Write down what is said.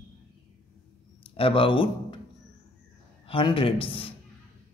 About hundreds.